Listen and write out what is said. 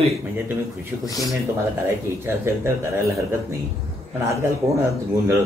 म्हणजे तुम्ही खुशी खुशीने तुम्हाला करायची इच्छा असेल तर करायला हरकत नाही, पण आजकाल कोण गोंधळ.